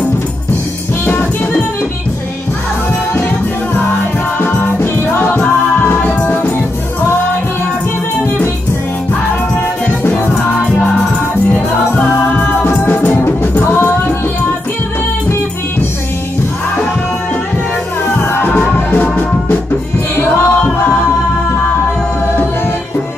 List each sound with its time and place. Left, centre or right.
1.0 s music: left
4.4 s music: left
11.9 s music: left
18.2 s music: left